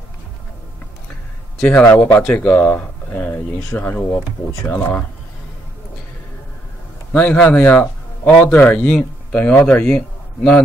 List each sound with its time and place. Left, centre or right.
1.6 s speech: centre
7.1 s a man's voice: centre